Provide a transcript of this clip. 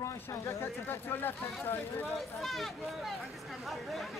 Right shoulder. And back to your left hand side.